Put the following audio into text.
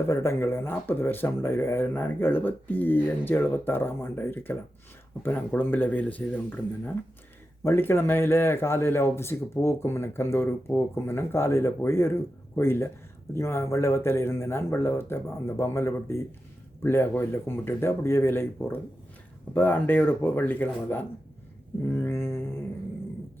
வருடங்கள், 40 வருஷம். நான் 75 76ஆம் ஆண்டாக இருக்கலாம். அப்போ நான் கொழும்பில் வேலை செய்து கொண்டிருந்தேன். நான் வெள்ளிக்கிழமையில் காலையில் ஆஃபீஸுக்கு போக்கும், கந்தூருக்கு போக்கும், காலையில் போய் ஒரு கோயிலில் அதிகமாக வெள்ளவத்தையில் இருந்தேன். நான் வெள்ளவத்தை அந்த பம்மலப்பட்டி பிள்ளையார் கோயிலில் கும்பிட்டுட்டு அப்படியே வேலைக்கு போகிறது. அப்போ அண்டைய ஒரு வெள்ளிக்கிழமை தான்.